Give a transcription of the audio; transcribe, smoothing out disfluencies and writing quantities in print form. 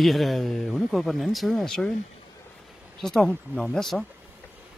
At hun er gået på den anden side af søen. Så står hun, nå, hvad så?